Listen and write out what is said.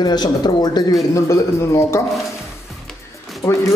ശേഷം എത്ര വോൾട്ടേജ് വരുന്നുണ്ട് എന്ന് നോക്കാം. അപ്പോൾ